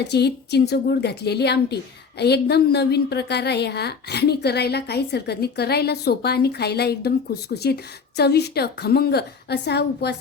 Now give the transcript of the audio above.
चिंचगुळ घातलेली आमटी. एकदम नवीन प्रकार आहे हा आणि करायला काहीच हरकत नाही. करायला सोपा आणि खायला एकदम खुसखुशीत, चविष्ट, खमंग असा हा उपवास.